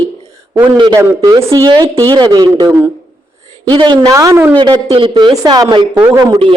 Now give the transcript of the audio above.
உன்னிடம் பேசியே தீர வேண்டும். இதை நான் உன்னிடத்தில் பேசாமல் போக முடியாது.